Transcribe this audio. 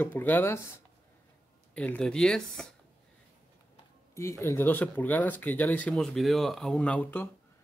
Pulgadas, el de 10 y el de 12 pulgadas, que ya le hicimos video a un auto.